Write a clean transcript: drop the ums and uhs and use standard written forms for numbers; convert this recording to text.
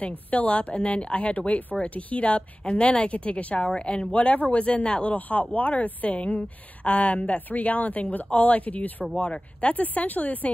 Thing fill up, and then I had to wait for it to heat up, and then I could take a shower, and whatever was in that little hot water thing, that 3-gallon thing, was all I could use for water. That's essentially the same.